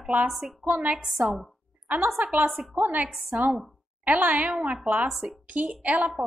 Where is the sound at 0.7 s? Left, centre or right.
Right.